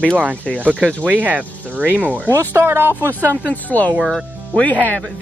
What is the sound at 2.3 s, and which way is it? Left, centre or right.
Speech, right.